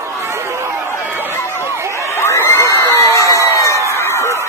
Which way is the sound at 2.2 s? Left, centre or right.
Left.